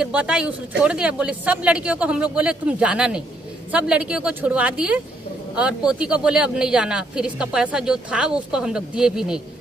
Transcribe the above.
बताई, उसको छोड़ दिया। बोले सब लड़कियों को हम लोग बोले तुम जाना नहीं, सब लड़कियों को छुड़वा दिए और पोती को बोले अब नहीं जाना। फिर इसका पैसा जो था वो उसको हम लोग दिए भी नहीं।